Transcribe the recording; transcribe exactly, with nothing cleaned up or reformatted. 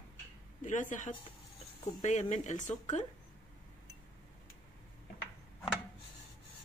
دلوقتي هحط كوباية من السكر.